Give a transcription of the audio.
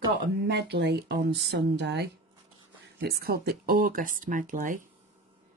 Got a medley on Sunday. It's called the August Medley.